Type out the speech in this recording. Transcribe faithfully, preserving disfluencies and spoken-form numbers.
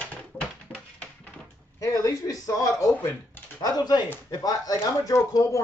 Hey, at least we saw it opened. That's what I'm saying. If I like, I'm a Joe Colborne.